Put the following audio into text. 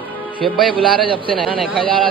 Chef भाई बुला रहे जब से नया नहीं खा जा रहा।